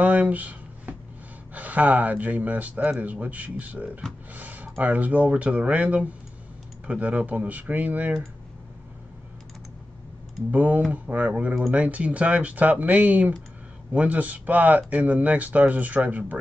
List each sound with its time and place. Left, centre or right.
0.0 s a sound: right
1.5 s speech: right
10.5 s speech: right